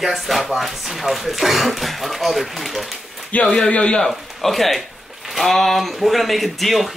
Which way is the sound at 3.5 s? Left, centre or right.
Left.